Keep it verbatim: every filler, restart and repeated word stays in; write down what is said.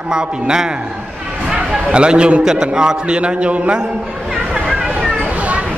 មកពីណា? ឥឡូវញោមគិតទាំងអស់គ្នាណាញោមណា។